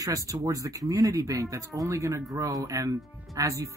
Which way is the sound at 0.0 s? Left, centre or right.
Right.